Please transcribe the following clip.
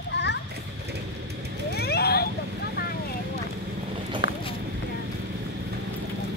Có 3.000 rồi.